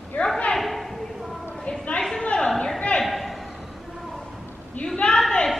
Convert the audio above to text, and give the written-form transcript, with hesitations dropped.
You're okay. It's nice and little. You're good. You got this.